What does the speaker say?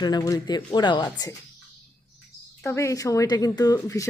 ঘটনাবলিতে ওরাও আছে। তবে এই সময়টা কিন্তু ভীষণ।